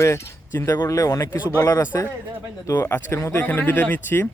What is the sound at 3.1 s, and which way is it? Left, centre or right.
Speech, left.